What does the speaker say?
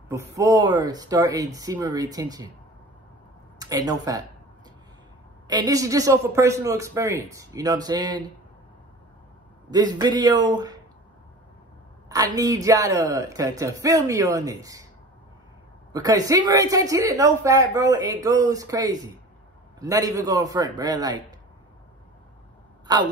Before starting semen retention and NoFap. And this is just off of personal experience, you know what I'm saying? This video, I need y'all to feel me on this. Because semen retention and NoFap, bro, it goes crazy. I'm not even going front, bro. Like, I